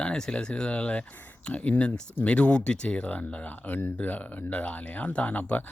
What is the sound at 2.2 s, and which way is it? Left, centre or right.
Speech, left.